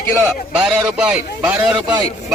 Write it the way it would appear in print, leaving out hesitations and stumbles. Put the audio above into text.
Kilo 12 रुपये, 12 रुपये.